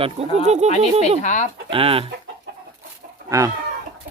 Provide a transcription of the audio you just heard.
ก่อนกุ๊กกุ๊กกุ๊กกุ๊ก อันนี้เป็ดครับ อ้าว